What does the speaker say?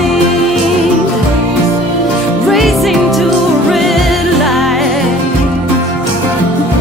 Racing to a red light.